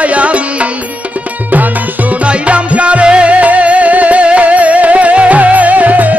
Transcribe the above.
আমি গান শোনাইলাম কারে।